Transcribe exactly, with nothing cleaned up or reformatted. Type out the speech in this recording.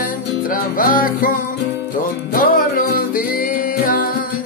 Trabajo todos los días.